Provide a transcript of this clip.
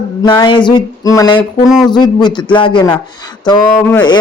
নাই, জুইত মানে কোনো জুইত বুইত লাগে না। তো।